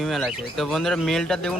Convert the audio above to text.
Female আছে। তো বন্ধুরা মেলটা দেখুন।